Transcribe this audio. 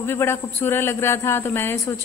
वो भी बड़ा खूबसूरत लग रहा था। तो मैंने सोचा।